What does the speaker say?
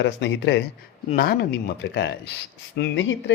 ಸ್ನೇಹಿತರೆ, ನಾನು ನಿಮ್ಮ ಪ್ರಕಾಶ್. ಸ್ನೇಹಿತರೆ.